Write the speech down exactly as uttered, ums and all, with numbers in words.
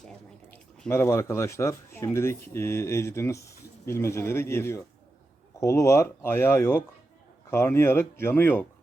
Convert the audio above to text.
Arkadaşlar. Merhaba arkadaşlar. Şimdilik e, Ecrin'in bilmeceleri geliyor. Kolu var, ayağı yok. Karnı yarık, canı yok.